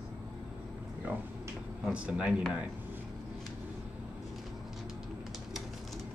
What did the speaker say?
There we go. One's to 99.